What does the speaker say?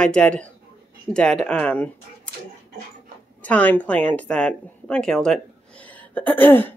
Dead thyme plant that I killed it.